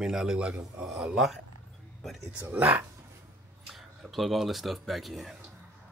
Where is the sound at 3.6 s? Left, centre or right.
Centre.